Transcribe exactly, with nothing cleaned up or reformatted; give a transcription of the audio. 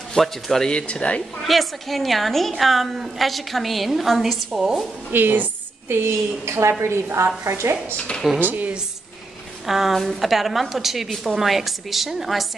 What you've got here today? Yes, I can, Yanni. Um, as you come in, on this wall is the collaborative art project, mm-hmm. which is um, about a month or two before my exhibition, I sent